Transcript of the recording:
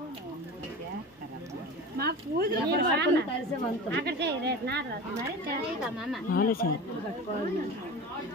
ఆలోచన.